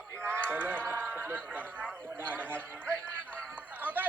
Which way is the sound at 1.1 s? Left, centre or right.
Right.